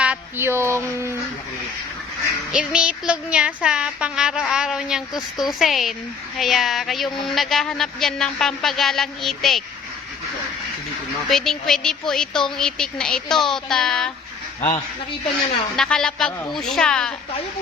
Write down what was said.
At yung iniitlog niya sa pang-araw-araw niyang tustusin. Kaya kayong naghahanap dyan ng pampagalang itik, pwedeng pwede po itong itik na ito. Nakita niya na. Nakalapag po siya. Tayo.